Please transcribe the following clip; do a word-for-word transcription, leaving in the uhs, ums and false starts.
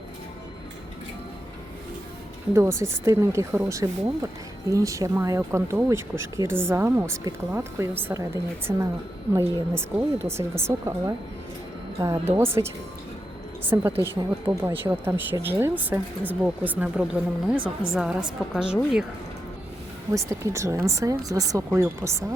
Досить стильненький, хороший бомбер. Він ще має окантовочку, шкірзаму з підкладкою всередині. Ціна не є низькою, досить висока, але досить симпатичний. От побачила там ще джинси збоку з необробленим низом. Зараз покажу їх. Ось такі джинси з високою посадкою.